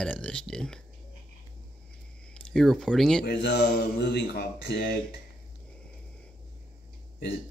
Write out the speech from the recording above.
At this, dude. Are you reporting it? Where's a moving object? Is